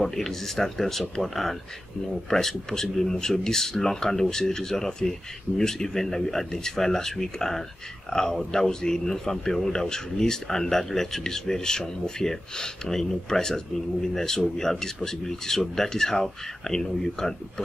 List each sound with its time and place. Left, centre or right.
0.0 s speech: centre